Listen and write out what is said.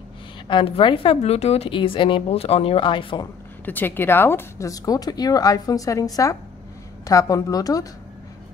And verify Bluetooth is enabled on your iPhone. To check it out, just go to your iPhone settings app, tap on Bluetooth.